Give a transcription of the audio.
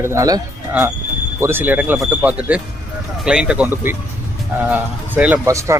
ஒரு சில இடங்களை மட்டும் பார்த்துட்டு கிளைண்ட்டை கொண்டு போய் சேலம் பஸ் ஸ்டாண்ட்.